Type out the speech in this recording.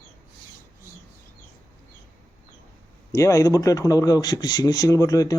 ఏ 5 బొట్లు పెట్టుకున్నా ఊరికే సింగిల్ సింగిల్ బొట్లు పెట్టినా.